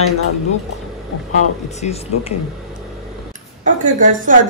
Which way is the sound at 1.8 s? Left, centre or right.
Left.